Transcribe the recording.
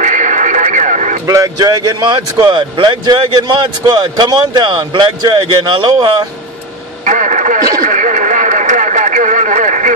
Black Dragon Mod Squad, Black Dragon Mod Squad, come on down. Black Dragon, aloha. Mod Squad, I can hear you loud and proud back here on the West.